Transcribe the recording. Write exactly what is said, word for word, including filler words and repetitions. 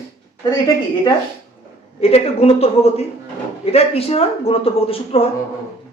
তাহলে এটা কি? এটা এটা একটা গুণোত্তর প্রগতি। এটা কিসের হয়? গুণোত্তর প্রগতি সূত্র হয়।